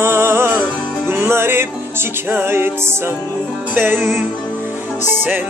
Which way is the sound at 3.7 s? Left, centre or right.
Right.